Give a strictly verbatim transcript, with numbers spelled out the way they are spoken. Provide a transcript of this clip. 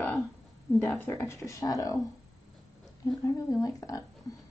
Depth or extra shadow. And I really like that.